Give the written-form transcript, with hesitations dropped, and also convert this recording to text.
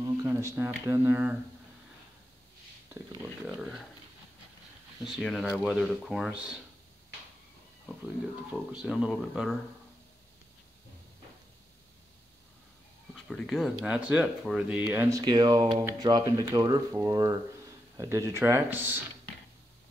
All kind of snapped in there. Take a look at her. This unit I weathered, of course. Hopefully we can get the focus in a little bit better. Looks pretty good. That's it for the N-scale drop-in decoder for Digitrax.